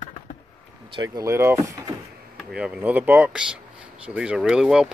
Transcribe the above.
Take the lid off. We have another box. So these are really well